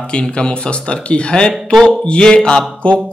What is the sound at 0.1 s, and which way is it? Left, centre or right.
Speech, left.